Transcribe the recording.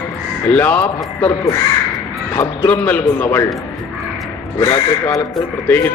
എല്ലാ ഭക്തർക്കും ഭദ്രം നൽകുന്നവൾ. ശിവരാത്രി കാലത്ത് പ്രത്യേകിച്ച്.